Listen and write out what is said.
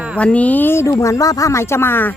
วันนี้ดูเหมือนว่าผ้าไหมจะมา